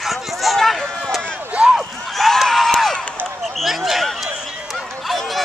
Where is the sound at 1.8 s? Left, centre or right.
Centre.